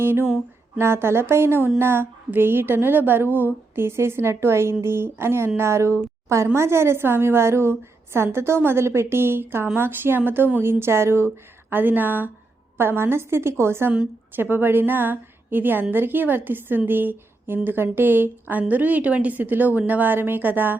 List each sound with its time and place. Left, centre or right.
0.0 s a woman's voice: right